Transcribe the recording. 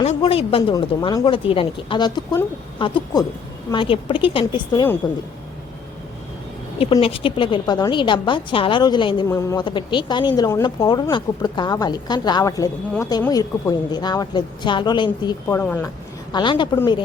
మనకు కూడా ఇబ్బంది ఉండదు, మనం కూడా తీయడానికి. అది అతుక్కోదు, మనకి ఎప్పటికీ కనిపిస్తూనే ఉంటుంది. ఇప్పుడు నెక్స్ట్ టిప్లోకి వెళ్ళిపోదామండి. ఈ డబ్బా చాలా రోజులైంది మూత పెట్టి, కానీ ఇందులో ఉన్న పౌడర్ నాకు ఇప్పుడు కావాలి, కానీ రావట్లేదు. మూత ఏమో ఇరుక్కుపోయింది, రావట్లేదు. చాలా రోజులైంది తీయకపోవడం వలన. అలాంటప్పుడు మీరు